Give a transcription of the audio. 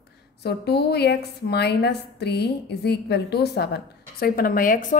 So 2x minus 3 is equal to 7. So இப்போ நம்ம x.